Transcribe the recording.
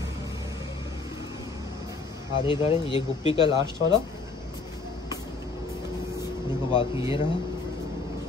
आधे इधर है, ये गुप्पी का लास्ट वाला देखो, बाकी ये रहा।